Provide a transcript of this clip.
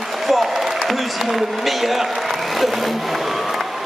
Fort, plus il est le meilleur.